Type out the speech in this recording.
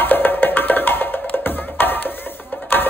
(no speech)